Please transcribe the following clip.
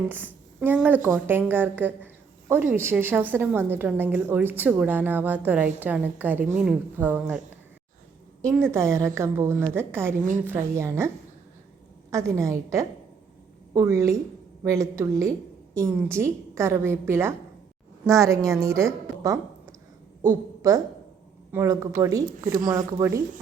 ഞങ്ങൾ കോട്ടയംകാർക്ക് ഒരു വിശേഷാവസരം വന്നിട്ടുണ്ടെങ്കിൽ ഒഴിച്ചുകൂടാനാവാത്ത ഒരൈറ്റമാണ് കരിമീൻ വിഭവങ്ങൾ. ഇന്ന് തയ്യാറാക്കാൻ പോകുന്നത് കരിമീൻ ഫ്രൈ ആണ്. അതിനായിട്ട് ഉള്ളി, വെളുത്തുള്ളി, ഇഞ്ചി, കറിവേപ്പില, നാരങ്ങാനീര്, ഒപ്പം ഉപ്പ്, മുളക് പൊടി, കുരുമുളക് പൊടി.